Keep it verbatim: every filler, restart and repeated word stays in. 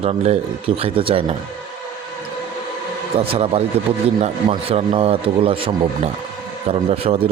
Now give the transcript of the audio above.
রানলে কেউ খাইতে চায় না। তাছাড়া বাড়িতে প্রতিদিন মাংস রান্না এতগুলো সম্ভব না, কারণ ব্যবসাপাতির।